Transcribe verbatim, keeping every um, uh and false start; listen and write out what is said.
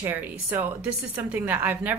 Charity. So this is something that I've never